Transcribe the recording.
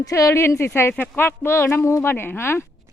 เชอรินสิใส่สก๊อกเบอร์น้ำมูบ่เนี่ยฮะ